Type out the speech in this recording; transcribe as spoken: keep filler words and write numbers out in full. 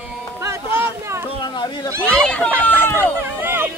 Paterna. Toda la nariz le